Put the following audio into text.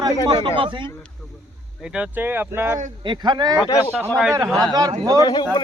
এটা হচ্ছে আপনার এখানে আমাদের হাজার ভোট।